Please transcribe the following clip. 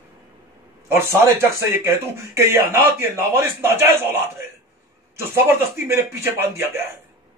और सारे जग से ये कह दूं कि ये अनाथ, ये लावारिस, नाजायज औलाद है जो जबरदस्ती मेरे पीछे बांध दिया गया है।